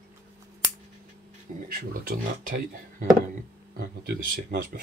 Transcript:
Make sure they've done that tight. And I'll do the same as before.